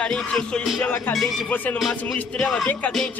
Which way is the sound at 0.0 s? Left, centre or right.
Centre.